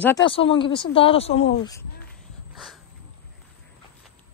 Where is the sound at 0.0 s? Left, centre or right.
Centre.